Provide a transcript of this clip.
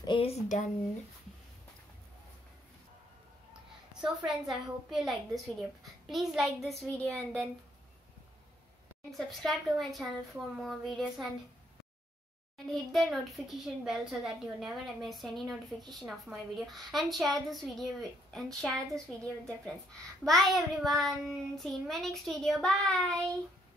Is done. So friends, I hope you like this video. Please like this video and then subscribe to my channel for more videos and hit the notification bell so that you never miss any notification of my video, and share this video with your friends. Bye everyone. See you in my next video. Bye.